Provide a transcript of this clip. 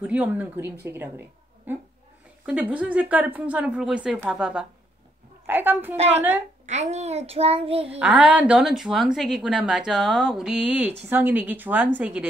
글이 없는 그림책이라 그래. 응? 근데 무슨 색깔의 풍선을 불고 있어요? 봐봐봐. 빨간 풍선을? 아니요, 주황색이요. 아, 너는 주황색이구나. 맞아. 우리 지성이는 이게 주황색이래.